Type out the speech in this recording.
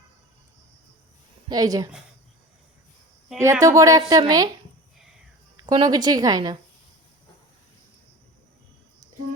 এই যে এত বড় একটা মেয়ে কোনো কিছুই খায় না।